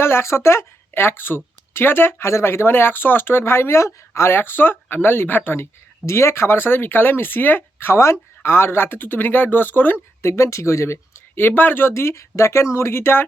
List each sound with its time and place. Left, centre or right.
0.0 s speech: left
6.1 s speech: left
7.9 s speech: left
8.4 s speech: left
10.2 s speech: left
11.3 s speech: left